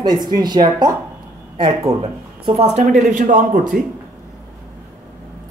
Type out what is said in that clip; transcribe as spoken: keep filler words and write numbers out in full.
বা স্ক্রিন শেয়ারটা অ্যাড করবেন। সো ফার্স্ট আমি টেলিভিশনটা অন করছি।